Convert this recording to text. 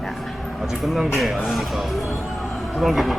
아직 끝난 게 아니니까 후반기도.